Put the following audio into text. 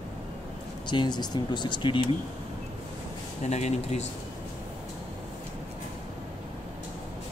Change this thing to 60 dB, then again increase.